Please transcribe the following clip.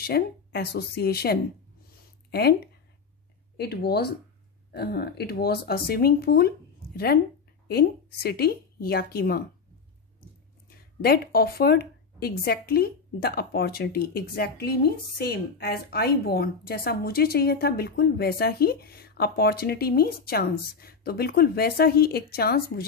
Association, and it was a swimming pool run in city Yakima that offered exactly the opportunity. Exactly means same as I want, जैसा मुझे चाहिए था बिल्कुल वैसा ही। Opportunity means chance, तो बिल्कुल वैसा ही एक चांस मुझे।